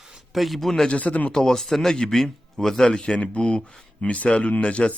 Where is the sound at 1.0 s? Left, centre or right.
Left.